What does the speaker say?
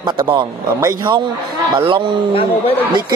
បាត់ដំបង មេងហុង បាឡុងនីគី។